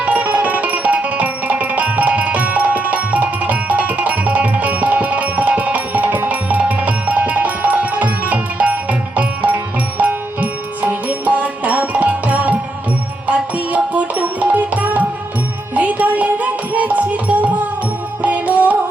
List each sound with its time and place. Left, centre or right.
0.0 s music: right